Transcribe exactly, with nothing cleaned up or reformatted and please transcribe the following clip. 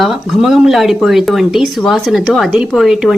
ఘుమఘుమలాడిపోయేటువంటి సువాసనతో అదిరిపోయేటువంటి.